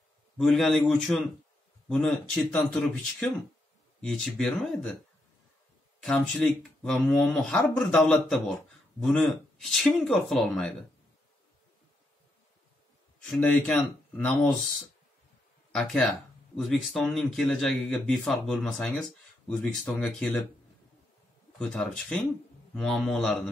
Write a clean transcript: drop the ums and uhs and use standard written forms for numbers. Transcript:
Bo'lganligi uchun buni chetdan turib hech kim yechib bermaydi. Kamchilik va muammo har bir davlatda bor. Buni hech kim inkor qila olmaydi. Shunday ekan, Namoz aka, O'zbekistonning kelajagiga befarq bo'lmasangiz, O'zbekistonga kelib ko'tarib chiqing muammolarni.